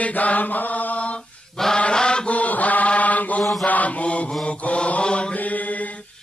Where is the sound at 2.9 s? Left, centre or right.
Left.